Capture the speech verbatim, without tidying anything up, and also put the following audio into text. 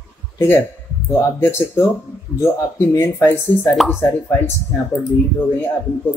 ठीक है। तो आप देख सकते हो जो आपकी मेन फाइल्स थी सारी की सारी फाइल्स यहाँ पर डिलीट हो गई हैं। आप इनको।